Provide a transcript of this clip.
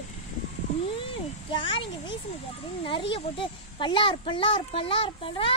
யார் இங்கே வீசுனது அப்படின்னு நிறைய போட்டு பல்லார் பல்லார் பல்லார் பல்லார்.